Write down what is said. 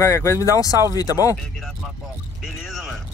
Qualquer coisa me dá um salve, tá bom? Beleza, mano.